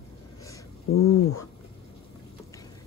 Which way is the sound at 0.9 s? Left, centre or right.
Left.